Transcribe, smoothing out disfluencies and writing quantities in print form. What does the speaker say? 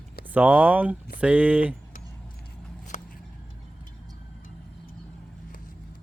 2 4